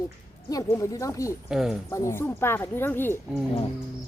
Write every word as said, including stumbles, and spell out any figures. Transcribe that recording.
เฮียนผมไปอยู่ทั้งพี่ เออ บัดนี้ซุ่มปลาผัดอยู่ทั้งพี่ อืม